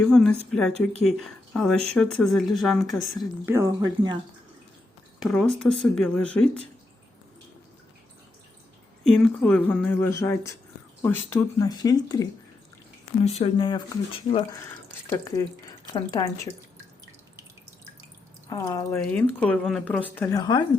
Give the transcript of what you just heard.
Вони сплять, окей. Але що це за лежанка серед білого дня? Просто собі лежить. Інколи вони лежать ось тут на фільтрі. Ну, сьогодні я включила ось такий фонтанчик. Але інколи вони просто лягають.